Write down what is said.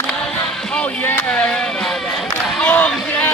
Oh yeah! Oh yeah!